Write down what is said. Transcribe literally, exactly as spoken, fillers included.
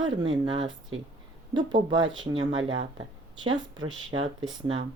Гарний настрій. До побачення, малята. Час прощатись нам.